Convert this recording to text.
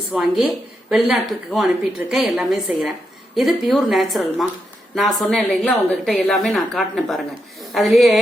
வாங்கி வெளிநாட்டுக்கும் அனுப்பிட்டு இருக்கேன். எல்லாமே செய்யறேன். இது பியூர் நேச்சுரல்மா. நான் சொன்னேன் இல்லைங்களா, உங்ககிட்ட எல்லாமே நான் காட்டினேன் பாருங்க. அதுலயே.